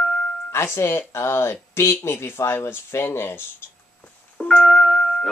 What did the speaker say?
I said, oh, it beat me before I was finished.